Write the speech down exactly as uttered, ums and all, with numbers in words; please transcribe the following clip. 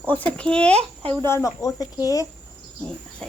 โอสเคไทยอุดรบอกโอสเค นี่ใส่